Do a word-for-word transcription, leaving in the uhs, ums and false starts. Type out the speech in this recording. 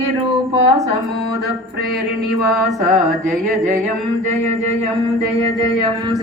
రూపా సమోద ప్రేరిణి వాస జయ జయం జయ జయం జయ జయం.